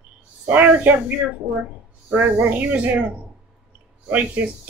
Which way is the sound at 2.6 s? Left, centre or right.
Right.